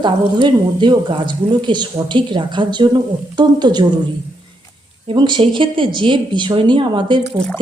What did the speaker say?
দাবদাহের মধ্যেও গাছগুলোকে সঠিক রাখার জন্য অত্যন্ত জরুরি এবং সেই ক্ষেত্রে যে বিষয় নিয়ে আমাদের।